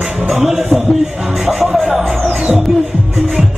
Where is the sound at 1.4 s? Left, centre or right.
Centre.